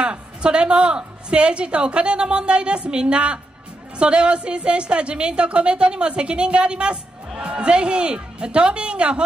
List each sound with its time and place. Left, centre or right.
0.0 s a woman's voice: right